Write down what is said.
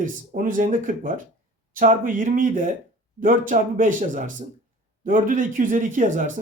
10 üzerinde 40 var. Çarpı 20'yi de 4 çarpı 5 yazarsın. 4'ü de 2 üzeri 2 yazarsın.